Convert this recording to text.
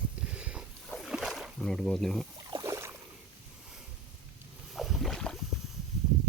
ನೋಡ್ಬೋದು ನೀವು.